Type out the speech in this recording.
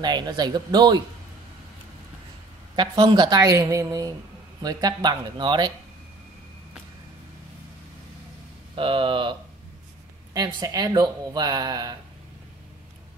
Này nó dày gấp đôi, cắt phong cả tay thì mới cắt bằng được nó đấy. Em sẽ độ và.